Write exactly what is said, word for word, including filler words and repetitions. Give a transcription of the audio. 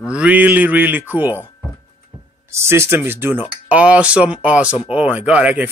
Really, really cool. System is doing awesome, awesome. Oh my God, I can